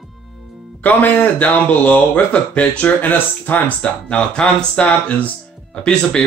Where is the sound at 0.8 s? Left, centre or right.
Left.